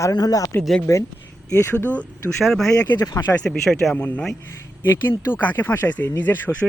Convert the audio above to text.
কারণ হলো আপনি দেখবেন এ শুধু তুষার ভাইয়াকে যে ফাঁসাইছে বিষয়টা এমন নয়, এ কিন্তু কাকে ফাঁসাইছে, নিজের শ্বশুর।